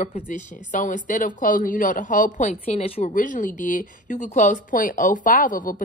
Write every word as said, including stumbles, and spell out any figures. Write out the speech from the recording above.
Position. So instead of closing, you know, the whole point ten that you originally did, you could close point oh five of a